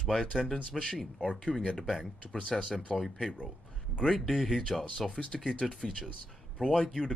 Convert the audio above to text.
By attendance machine or queuing at the bank to process employee payroll. Great Day HR's sophisticated features provide you the